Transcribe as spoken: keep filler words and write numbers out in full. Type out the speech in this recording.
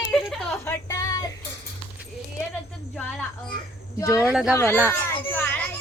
ಇದು ತೋಟ ಏನಂತ, ಜ್ವಾಳ. ಜೋಳದ ಹೊಲ. ಜ್ವಾಳ.